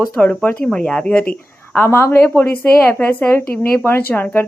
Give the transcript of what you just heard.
સ્થળ ઉપરથી મળી આવી હતી. આ મામલે પોલીસે એફએસએલ ટીમને પણ જાણ કરતા.